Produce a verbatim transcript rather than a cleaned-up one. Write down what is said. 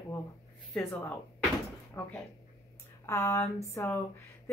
Will fizzle out. Okay. Um, so.